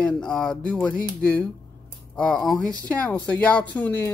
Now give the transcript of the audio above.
And do what he do on his channel. So y'all tune in.